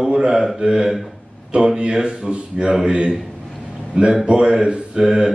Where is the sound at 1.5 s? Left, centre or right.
Right.